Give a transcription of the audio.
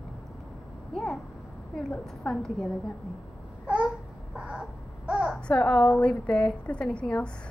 Yeah, we have lots of fun together, don't we? So I'll leave it there. If there's anything else,